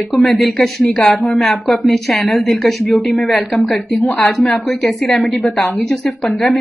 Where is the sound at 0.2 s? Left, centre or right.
Centre.